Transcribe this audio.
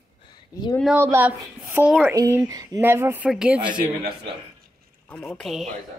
You know that foreign never forgives you. That's enough. I'm okay.